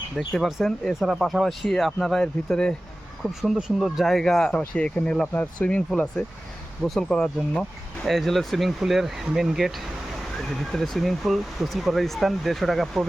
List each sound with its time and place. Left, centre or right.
0.2 s speech: centre
2.2 s speech: centre
3.2 s speech: centre
8.0 s speech: centre